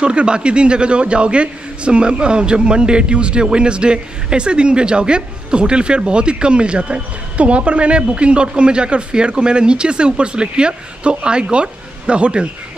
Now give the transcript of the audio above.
छोड़कर बाकी दिन जगह जो जाओगे, जब Monday, Tuesday, Wednesday ऐसे दिन में जाओगे तो होटल फेयर बहुत ही कम मिल जाता है। तो वहाँ पर मैंने booking.com में जाकर फेयर को मैंने नीचे से ऊपर सेलेक्ट किया तो I got the hotel.